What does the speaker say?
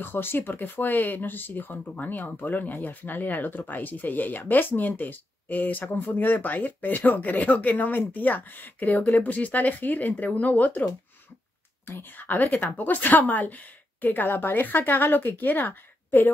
Dijo, sí, porque fue, no sé si dijo en Rumanía o en Polonia, y al final era el otro país. Dice, y ella, ¿ves? Mientes. Se ha confundido de país, pero creo que no mentía. Creo que le pusiste a elegir entre uno u otro. A ver, que tampoco está mal que cada pareja que haga lo que quiera, pero